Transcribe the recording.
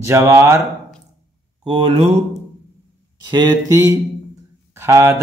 जवार, कोल्हू, खेती, खादर।